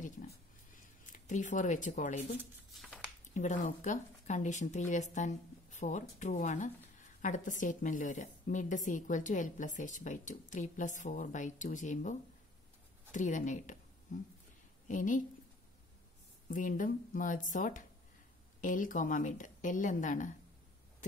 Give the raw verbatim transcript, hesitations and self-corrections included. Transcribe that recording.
ഇരിക്കുന്നത് three four വെച്ച് call ചെയ്തു. ഇവിടെ നോക്കുക, condition three less than four true ആണ്. അടുത്ത സ്റ്റേറ്റ്മെന്റിൽ വരിക, mid is equal to L plus H by two. Three plus four by two ചെയ്യുമ്പോൾ ത്രീ തന്നെ കിട്ടും. ഇനി വീണ്ടും merge sort L comma mid. L എന്താണ്?